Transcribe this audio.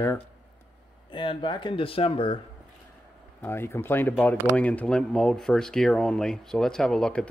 And back in December, he complained about it going into limp mode, first gear only. So let's have a look at